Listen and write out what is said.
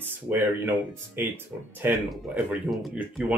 where, you know, it's 8 or 10 or whatever you want.